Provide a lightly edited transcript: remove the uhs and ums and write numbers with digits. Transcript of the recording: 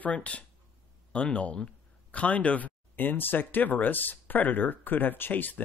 Different, unknown, kind of insectivorous predator could have chased